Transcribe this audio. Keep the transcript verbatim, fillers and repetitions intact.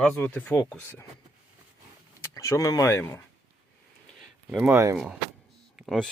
Показувати фокуси. Що ми маємо? Ми маємо ось.